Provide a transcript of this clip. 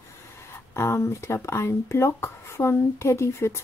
Ich glaube, ein Block von Teddy für